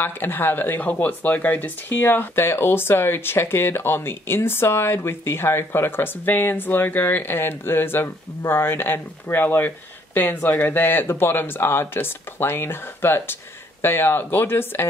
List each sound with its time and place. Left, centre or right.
0.0 s speech: left